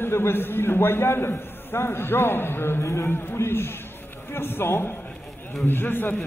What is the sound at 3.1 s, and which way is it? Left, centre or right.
A man's voice, left.